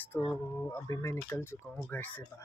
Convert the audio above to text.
तो अभी मैं निकल चुका हूँ घर से बाहर।